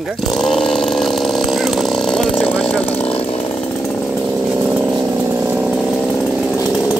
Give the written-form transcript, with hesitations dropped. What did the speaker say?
Beautiful, बहुत अच्छे, माशाअल्लाह।